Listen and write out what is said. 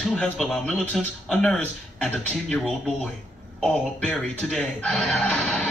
Two Hezbollah militants, a nurse, and a 10-year-old boy, all buried today.